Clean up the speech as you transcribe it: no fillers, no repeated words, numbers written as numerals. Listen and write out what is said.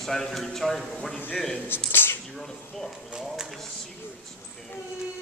Decided to retire, but what he did is he wrote a book with all his secrets, okay?